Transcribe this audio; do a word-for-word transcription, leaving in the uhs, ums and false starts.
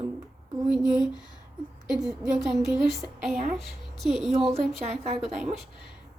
Bu videoyu editliyorken gelirse eğer, ki yoldaymış, yani kargodaymış.